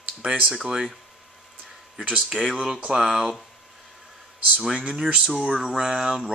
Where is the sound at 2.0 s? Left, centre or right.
Right.